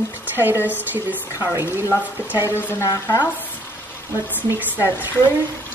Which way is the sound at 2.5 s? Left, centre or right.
Left.